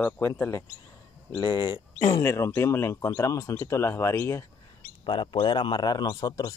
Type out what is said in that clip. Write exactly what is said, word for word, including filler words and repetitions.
Cuenta, le, le, le rompimos, le encontramos tantito las varillas para poder amarrar nosotros.